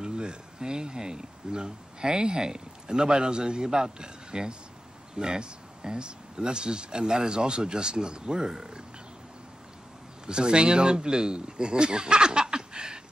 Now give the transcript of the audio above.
To live. Hey, hey. You know? Hey, hey. And nobody knows anything about death. Yes. No. Yes, yes. And that is also just another word for singing the blues.